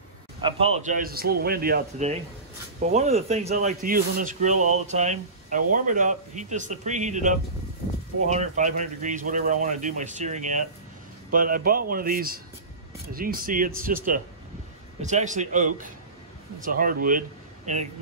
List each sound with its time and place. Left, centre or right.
0.4 s speech: centre